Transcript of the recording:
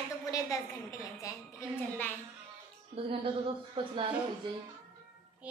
तो पूरे 10 घंटे लग जाए, लेकिन चल रहा है। 10 घंटा तो पचला रहा हो जाए।